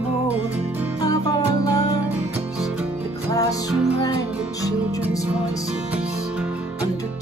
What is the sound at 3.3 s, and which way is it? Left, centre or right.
Music, centre.